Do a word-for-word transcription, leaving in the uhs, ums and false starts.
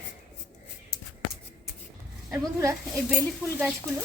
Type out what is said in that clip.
আর বন্ধুরা, এই বেলি ফুল গাছগুলো।